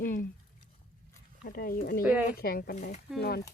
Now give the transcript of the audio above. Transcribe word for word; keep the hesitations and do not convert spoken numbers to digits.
อืมพอได้อยู่อันนี้ยังไม่แข็งปานใดนอน